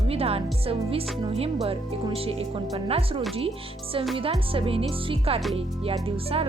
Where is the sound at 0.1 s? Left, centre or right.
Right.